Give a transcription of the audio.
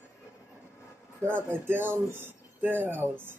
Crap, I downstairs.